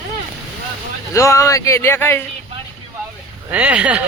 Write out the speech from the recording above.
જો આમાં કઈ દેખાય છે? હે?